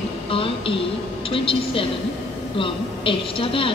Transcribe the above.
RE 27 from Elsterwerda.